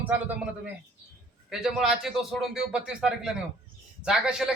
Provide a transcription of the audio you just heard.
चालवता म्हणा तुम्ही. त्याच्यामुळे आजची तो सोडून देऊ, 32 तारखेला नेऊ. जागा शिल्लक.